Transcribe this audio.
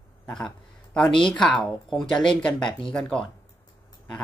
นะครับ ตอนนี้ข่าวคงจะเล่นกันแบบนี้กันก่อน